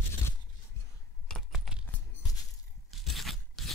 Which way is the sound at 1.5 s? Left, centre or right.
Centre.